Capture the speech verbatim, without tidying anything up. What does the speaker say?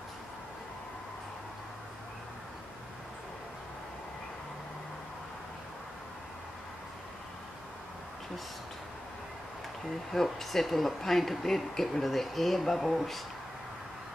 Just to help settle the paint a bit, get rid of the air bubbles.